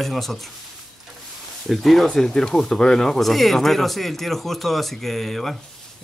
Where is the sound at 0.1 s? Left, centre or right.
Centre.